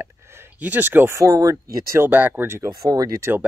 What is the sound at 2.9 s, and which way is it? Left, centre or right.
Speech, right.